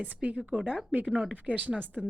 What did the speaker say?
రెసిపీకి కూడా మీకు నోటిఫికేషన్ వస్తుంది.